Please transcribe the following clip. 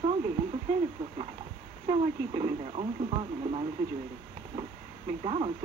Soggy and pathetic looking. So I keep them in their own compartment in my refrigerator. McDonald's.